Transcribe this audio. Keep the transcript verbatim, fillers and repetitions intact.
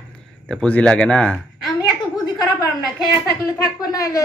তা পুঁজি লাগে না? আমি এত পুঁজি করা পারব না, খেয়ে থাকলে থাকবো, না।